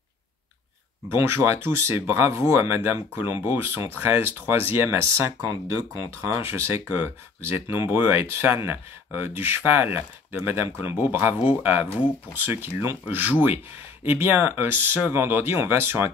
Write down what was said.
Bonjour à tous et bravo à Madame Colombo, son 13, 3e à 52 contre 1. Je sais que vous êtes nombreux à être fans du cheval de Madame Colombo. Bravo à vous pour ceux qui l'ont joué. Eh bien, ce vendredi, on va sur un